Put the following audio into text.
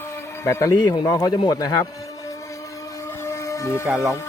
แบตเตอรี่ของน้องเขาจะหมดนะครับ มีการร้อง